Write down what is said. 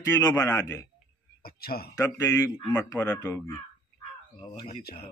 तीनों बना दे। अच्छा। तब तेरी मगफिरत होगी। अच्छा।